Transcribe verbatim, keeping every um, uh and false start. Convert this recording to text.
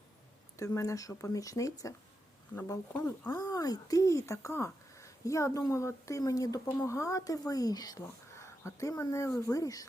Ти в мене що, помічниця? На балкон? Ай, ти така. Я думала, ти мені допомагати вийшла, а ти мене вирішила.